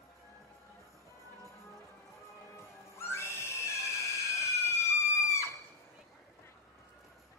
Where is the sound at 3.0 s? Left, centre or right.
Left.